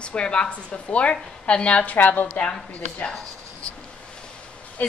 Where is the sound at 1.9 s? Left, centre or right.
Left.